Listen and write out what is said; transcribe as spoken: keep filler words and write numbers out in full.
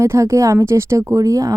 থাকে। আমি চেষ্টা করি।